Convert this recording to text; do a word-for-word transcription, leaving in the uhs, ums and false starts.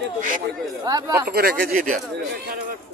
কত করে কেজি এটা?